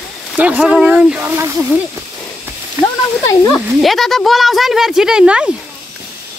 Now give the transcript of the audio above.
ए भगवान, यता त बोलाउँछ नि फेरि, छिटो हिँड्नु है।